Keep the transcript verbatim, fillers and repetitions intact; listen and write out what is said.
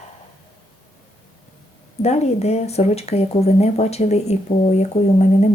Далі йде сорочка, яку ви не бачили і по якої у мене немає.